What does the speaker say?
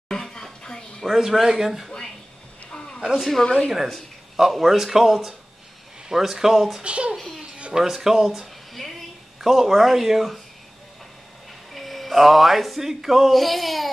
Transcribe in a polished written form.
Where's Reagan? I don't see where Reagan is. Oh, where's Colt? Where's Colt? Where's Colt? Colt, where are you? Oh, I see Colt.